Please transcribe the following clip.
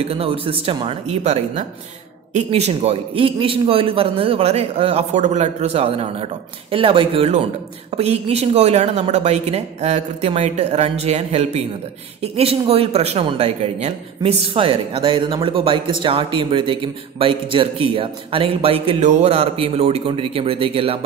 ഒരു സിസ്റ്റമാണ് ഈ പറയുന്ന ഇഗ്നിഷൻ കോയിൽ. ഈ ഇഗ്നിഷൻ കോയിൽ പറയുന്നത് വളരെ അഫോർഡബിൾ ആയിട്ടൊരു സാധനമാണ് കേട്ടോ, എല്ലാ ബൈക്കുകളിലും ഉണ്ട്. അപ്പോൾ ഈ ഇഗ്നിഷൻ കോയിലാണ് നമ്മുടെ ബൈക്കിനെ കൃത്യമായിട്ട് റൺ ചെയ്യാൻ ഹെൽപ്പ് ചെയ്യുന്നത്. ഇഗ്നിഷൻ കോയിൽ പ്രശ്നമുണ്ടായി കഴിഞ്ഞാൽ മിസ്ഫയറിങ്, അതായത് നമ്മളിപ്പോൾ ബൈക്ക് സ്റ്റാർട്ട് ചെയ്യുമ്പോഴത്തേക്കും ബൈക്ക് ജെർക്ക് ചെയ്യുക, അല്ലെങ്കിൽ bike lower RPM ഓടിക്കൊണ്ടിരിക്കുമ്പോഴത്തേക്കെല്ലാം.